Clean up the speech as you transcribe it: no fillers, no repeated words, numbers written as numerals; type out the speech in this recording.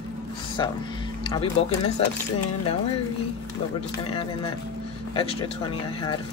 So I'll be bulking this up soon, don't worry. But we're just gonna add in that extra 20 I had.